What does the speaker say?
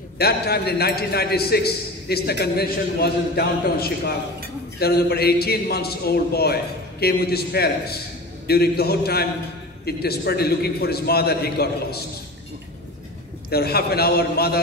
That time in 1996, ISNA convention was in downtown Chicago. There was about 18 months old boy came with his parents. During the whole time, he desperately looking for his mother, he got lost. There half an hour, mother